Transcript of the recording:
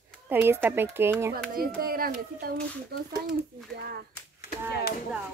Todavía está pequeña. Cuando ya esté grandecita, unos 2 años y ya ayuda.